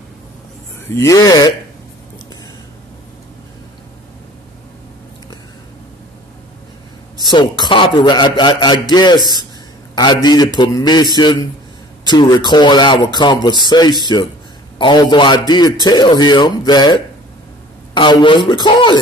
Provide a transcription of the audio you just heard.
Yet, so copyright, I guess I needed permission to record our conversation, although I did tell him that I was recording.